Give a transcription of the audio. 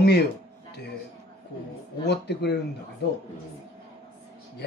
めよってこうおごってくれるんだけど、いや。